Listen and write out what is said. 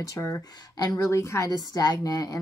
And really kind of stagnant.